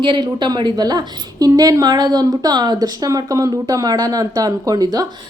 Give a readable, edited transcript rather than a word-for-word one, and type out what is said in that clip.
ಶೃಂಗೇರಿಲಿ ಊಟ ಮಾಡಿದ್ವಲ್ಲ, ಇನ್ನೇನು ಮಾಡೋದು ಅಂದ್ಬಿಟ್ಟು ಆ ದರ್ಶನ ಮಾಡ್ಕೊಂಬಂದು ಊಟ ಮಾಡೋಣ ಅಂತ ಅಂದ್ಕೊಂಡಿದ್ದು.